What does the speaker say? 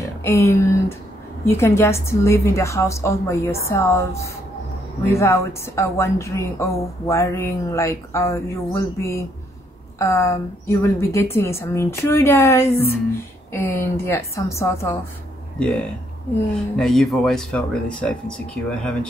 And you can just live in the house all by yourself without wondering or worrying like you will be getting some intruders and yeah, some sort of. Yeah. Now you've always felt really safe and secure, haven't